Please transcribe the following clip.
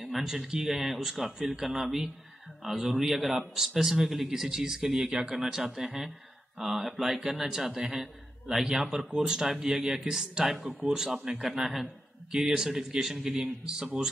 Mention की गए हैं, उसका फिल करना भी ज़रूरी है। अगर आप स्पेसिफिकली किसी चीज़ के लिए क्या करना चाहते हैं, अप्लाई करना चाहते हैं, लाइक यहाँ पर कोर्स टाइप दिया गया, किस टाइप का कोर्स आपने करना है। करियर सर्टिफिकेशन के लिए सपोज।